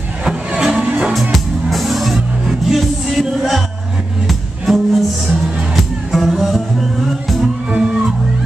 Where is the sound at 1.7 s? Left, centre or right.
Centre.